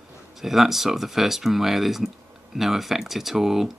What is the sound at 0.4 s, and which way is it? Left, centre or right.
Speech, centre.